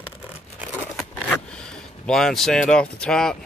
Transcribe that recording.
Blind sand off the top.